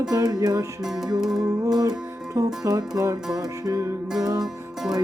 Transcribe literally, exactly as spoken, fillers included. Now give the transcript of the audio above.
Yaşıyor topraklar başına. Vay.